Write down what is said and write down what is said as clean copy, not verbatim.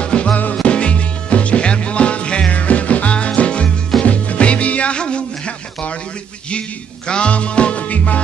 Love me. She had blonde hair and her eyes were blue. And baby, I wanna have a party with you. Come along and be my